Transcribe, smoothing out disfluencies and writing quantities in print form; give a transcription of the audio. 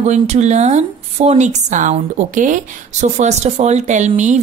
Going to learn phonic sound. Okay, so first of all tell me,